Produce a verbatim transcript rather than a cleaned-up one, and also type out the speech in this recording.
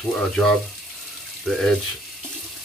Uh, job, the edge.